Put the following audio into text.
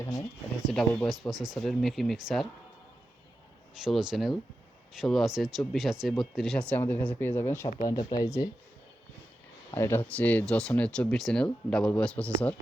এখানে এটা হচ্ছে ডাবল ভয়েস প্রসেসরের Mickey mixer, 16 channel, 16 আছে, 24 আছে, 32 আছে, আমাদের কাছে পেয়ে যাবেন শাপলা এন্টারপ্রাইজে। আর এটা হচ্ছে জসনের 24 channel double voice processor.